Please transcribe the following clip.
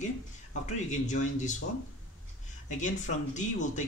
Okay, after you can join this one. Again from D we'll take